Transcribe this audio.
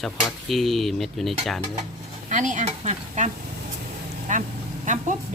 เฉพาะที่เม็ดอยู่ในจานก็ได้ อันนี้อ่ะ มากำกำกำปุ๊บ